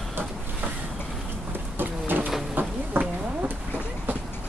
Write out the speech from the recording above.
Here they are.